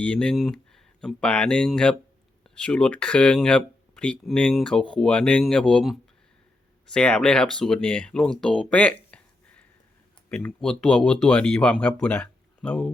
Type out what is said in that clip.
หนึ่ง น้ำปลาหนึ่งครับ ชูรสเคิ่งครับ พริกหนึ่ง ข้าวคั่วหนึ่งครับผม แซ่บเลยครับสูตรนี้ ลงโตเป๊ะ เป็นอัวตัวอัวตัวดีพร้อมครับพู้นน่ะ